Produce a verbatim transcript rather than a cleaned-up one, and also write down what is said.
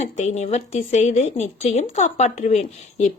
நிவர்த்தி செய்து நிச்சயம் காப்பாற்றுவேன்.